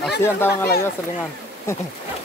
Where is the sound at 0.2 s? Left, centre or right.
Centre.